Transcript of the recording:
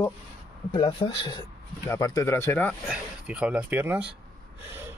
Plazas, la parte trasera, fijaos las piernas.